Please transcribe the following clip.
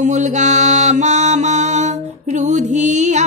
मुलगा मामा रुधिया।